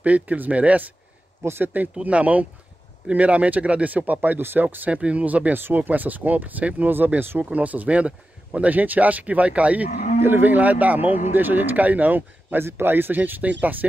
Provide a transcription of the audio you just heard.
Respeito que eles merecem. Você tem tudo na mão. Primeiramente, agradecer o Papai do Céu, que sempre nos abençoa com essas compras, sempre nos abençoa com nossas vendas. Quando a gente acha que vai cair, ele vem lá e dá a mão, não deixa a gente cair não. Mas para isso a gente tem que estar sempre